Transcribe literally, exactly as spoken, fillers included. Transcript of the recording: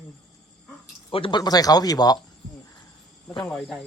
โอ้จะบ่ใส่เขาพี่บอก ไม่ต้องลอยใด